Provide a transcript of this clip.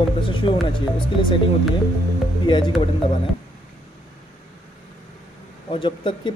Compressor शुरू होना चाहिए। उसके लिए सेटिंग होती है, PIG का बटन दबाना है और जब तक कि